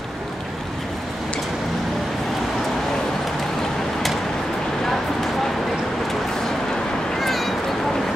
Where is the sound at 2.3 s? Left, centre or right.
Centre.